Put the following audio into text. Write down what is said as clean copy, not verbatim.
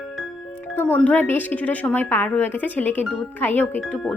তো বন্ধুরা, বেশ কিছুটা সময় পার হয়ে গেছে, ছেলেকে দুধ খাইয়ে ওকে একটু।